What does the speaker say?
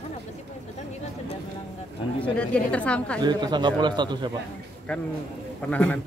Sudah jadi tersangka. Jadi tersangka pula statusnya, Pak. Kan penahanan.